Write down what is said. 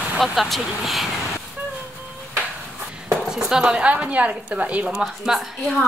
Ottaa chilli. Siis tuolla oli aivan järkyttävä ilma. Siis ihan.